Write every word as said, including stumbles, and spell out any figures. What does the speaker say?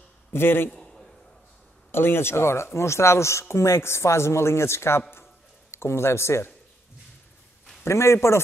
verem a linha de escape. Agora, mostrar-vos como é que se faz uma linha de escape como deve ser. Primeiro, para